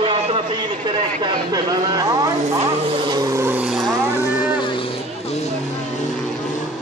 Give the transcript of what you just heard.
Alternativet direkt efter, men ja.